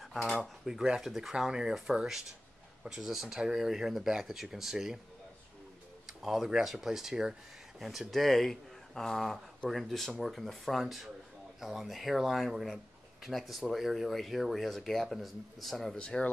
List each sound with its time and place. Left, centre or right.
0.0 s speech: centre
6.0 s speech: centre
8.1 s speech: centre
16.0 s speech: centre